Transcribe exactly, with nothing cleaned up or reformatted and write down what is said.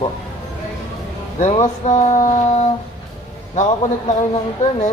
Then once na nakakonect na kayo ng internet,